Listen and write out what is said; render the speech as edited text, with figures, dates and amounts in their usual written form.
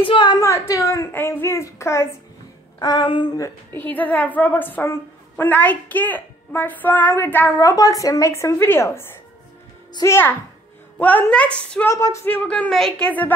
Reason why I'm not doing any videos because he doesn't have Roblox. From when I get my phone, I'm gonna download Roblox and make some videos. So yeah. Well, next Roblox video we're gonna make is about.